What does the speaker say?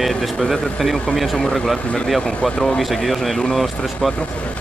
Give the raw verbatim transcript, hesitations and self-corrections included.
Después de haber tenido un comienzo muy regular el primer día con cuatro bogeys seguidos en el uno, dos, tres, cuatro.